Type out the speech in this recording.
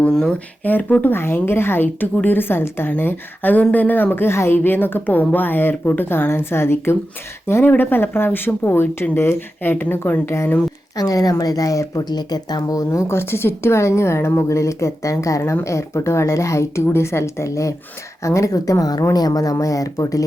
പോകുന്നു. എയർപോർട്ട് ഭയങ്കര ഹൈറ്റ് കൂടിയൊരു സ്ഥലത്താണ്. അതുകൊണ്ട് തന്നെ നമുക്ക് ഹൈവേ എന്നൊക്കെ പോകുമ്പോൾ ആ എയർപോർട്ട് കാണാൻ സാധിക്കും. ഞാനിവിടെ പല പ്രാവശ്യം പോയിട്ടുണ്ട് ഏട്ടനെ കൊണ്ടുവരാനും. അങ്ങനെ നമ്മളിത് എയർപോർട്ടിലേക്ക് എത്താൻ പോകുന്നു. കുറച്ച് ചുറ്റി വളഞ്ഞ് വേണം മുകളിലേക്ക് എത്താൻ, കാരണം എയർപോർട്ട് വളരെ ഹൈറ്റ് കൂടിയ സ്ഥലത്തല്ലേ. അങ്ങനെ കൃത്യം 6 മണിയാകുമ്പോൾ നമ്മൾ എയർപോർട്ടിലേക്ക്.